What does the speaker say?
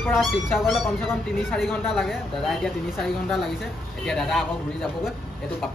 পৰা শিৱসাগৰলৈ কমচে কম 3-4 ঘণ্টা লাগে। দাদা এতিয়া 3-4 ঘণ্টা লাগিছে। এতিয়া দাদা আকৌ ঘূৰি যাবগৈ। এইটো।